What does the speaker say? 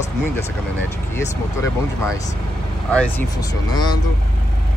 Gosto muito dessa caminhonete aqui. Esse motor é bom demais. Arzinho funcionando.